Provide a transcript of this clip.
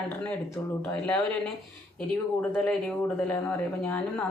രണ്ടെണ്ണം എടുത്തുള്ളൂ കേട്ടോ. എല്ലാവരും എന്നെ എരിവ് കൂടുതലാണ് എരിവ് കൂടുതലാന്ന് പറയുമ്പോൾ ഞാനും.